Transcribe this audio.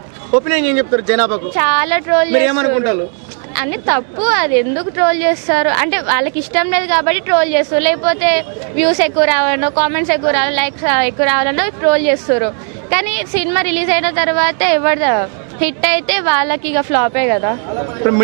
Opinion ఏం చెప్తారు జనాభాకు? చాలా ట్రోల్. మీరు ఏమనుకుంటారు? అన్ని తప్పు అది. ఎందుకు ట్రోల్ చేస్తారు అంటే వాళ్ళకి ఇష్టం లేదు కాబట్టి ట్రోల్ చేస్తారు. లేకపోతే వ్యూస్ ఎక్కువ రావాలనో, కామెంట్స్ ఎక్కువ రావాలో, లైక్స్ ఎక్కువ రావాలనో ట్రోల్ చేస్తారు. కానీ సినిమా రిలీజ్ అయిన తర్వాత ఎవరు హిట్ అయితే వాళ్ళకి ఇక ఫ్లాపే కదా. ఇప్పుడు.